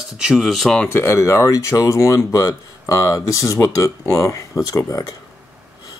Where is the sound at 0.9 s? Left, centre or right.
Left.